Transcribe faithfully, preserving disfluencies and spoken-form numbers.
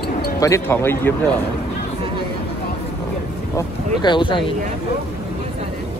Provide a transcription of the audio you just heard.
快啲糖去醃啫嘛。好，OK，好生意。